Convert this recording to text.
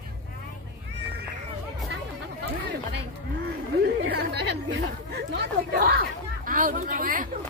Nói được chưa? Ờ, được rồi.